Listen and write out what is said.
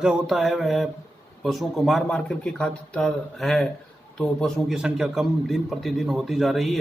होता है वह पशुओं को मार मार करके खाता है, तो पशुओं की संख्या कम दिन प्रतिदिन होती जा रही है।